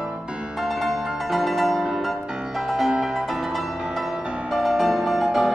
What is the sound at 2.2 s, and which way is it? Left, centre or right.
Music, centre.